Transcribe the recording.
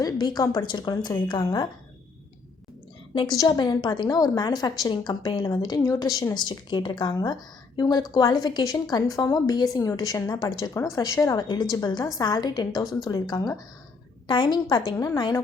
BCom படிச்சிருக்கணும்னு சொல்லியிருக்காங்க. Next job என்னென்னு பார்த்தீங்கன்னா, ஒரு மேனுஃபேக்சரிங் கம்பெனியில் வந்துட்டு நியூட்ரிஷனிஸ்ட்டுக்கு கேட்டிருக்காங்க. இவங்களுக்கு குவாலிஃபிகேஷன் கன்ஃபார்மாக பிஎஸ்சி நியூட்ரிஷன் தான் படிச்சிருக்கணும். ஃப்ரெஷர் எலிஜிபிள் தான். சேலரி 10,000 சொல்லியிருக்காங்க. டைமிங் பார்த்தீங்கன்னா 9.